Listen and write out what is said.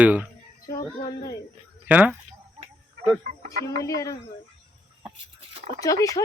ওর? চোখ বন্ধ হয়ে গেছে। কেন? শিমুলি এরম হয়। ও চোখই।